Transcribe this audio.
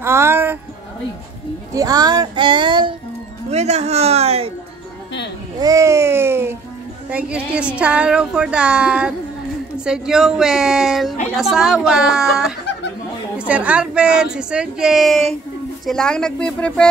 R T R L with a heart. Hey! Thank you, Sis Charo, for that. Sir Joel, mag-asawa. Si Sir Arben, si Sir Jay. Sila ang nagpe-prepare.